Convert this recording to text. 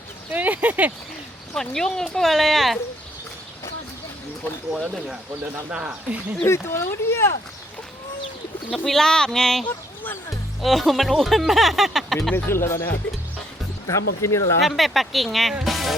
ดูดิขนยุ่งทุกตัวเลยอ่ะ มีคนกลัวแล้วหนึ่งอ่ะ คนเดินนำหน้า ตัวแล้วเนี่ย นกพิราบไง เออ มันอ้วนมาก บินไม่ขึ้นแล้วตอนเนี้ยทำมากินนี่เหรอ ทำเป็ดปักกิ่งไง